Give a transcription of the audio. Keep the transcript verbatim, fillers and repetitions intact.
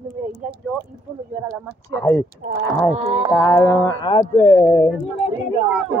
Me veía yo y solo yo era la más chévere. Ay, ay, cálmate.